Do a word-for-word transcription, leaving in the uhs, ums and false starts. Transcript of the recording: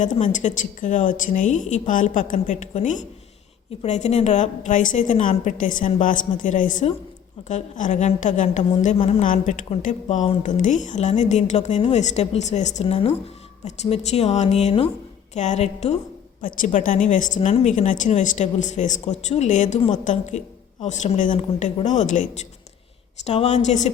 కదా, మంచిగా చిక్కగా వచ్చినాయి. ఈ పాలు పక్కన పెట్టుకొని ఇప్పుడైతే నేను రైస్ అయితే నానబెట్టేసాను. బాస్మతి రైస్ ఒక అరగంట గంట ముందే మనం నానబెట్టుకుంటే బాగుంటుంది. అలానే దీంట్లోకి నేను వెజిటేబుల్స్ వేస్తున్నాను. పచ్చిమిర్చి, ఆనియను, క్యారెట్, పచ్చి బఠానీ వేస్తున్నాను. మీకు నచ్చిన వెజిటేబుల్స్ వేసుకోవచ్చు, లేదు మొత్తానికి అవసరం లేదనుకుంటే కూడా వదిలేయచ్చు. స్టవ్ ఆన్ చేసి.